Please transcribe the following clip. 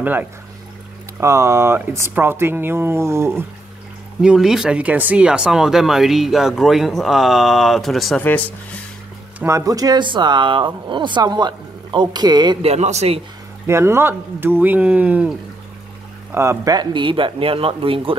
It's sprouting new leaves. As you can see, some of them are already growing to the surface. My Butias are somewhat okay. They are not saying they are not doing badly, but they are not doing good.